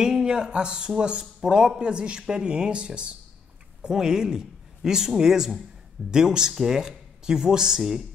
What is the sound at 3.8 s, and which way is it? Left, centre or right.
Speech, centre.